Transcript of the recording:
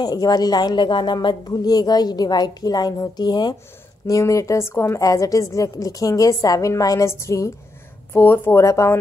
ये वाली लाइन लगाना मत भूलिएगा, ये डिवाइड की लाइन होती है। न्यूमरेटर्स को हम as it is लिखेंगे। 7 - 3 4, 4 अपॉन।